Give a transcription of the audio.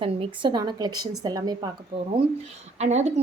And மிக்சடான collections எல்லாமே பார்க்க போகிறோம். அண்ட் அதுக்கு